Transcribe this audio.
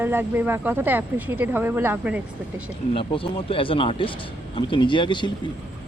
লাগবে বা কতটা অ্যাপ্রিসিয়েটেড হবে বলে আপনার এক্সপেকটেশন? না, প্রথমত as an artist আমি তো নিজে আগে শিল্পী।